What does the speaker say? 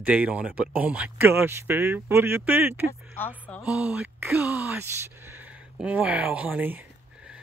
Date on it, but oh my gosh, babe, what do you think? That's awesome. Oh my gosh. Wow, honey.